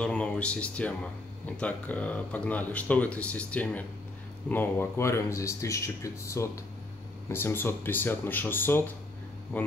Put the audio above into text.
Новой системы. Итак, погнали. Что в этой системе нового аквариума? Здесь 1500 на 750 на 600.